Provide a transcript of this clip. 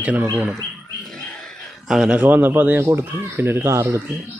നമ്മൾ പോണത്. അങ്ങനെയൊക്കെ വന്നപ്പോൾ അത് ഞാൻ കൊടുത്തു. പിന്നെ ഒരു കാറെടുത്ത്.